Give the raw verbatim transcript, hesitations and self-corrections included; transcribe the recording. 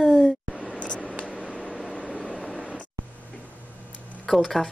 Cold coffee.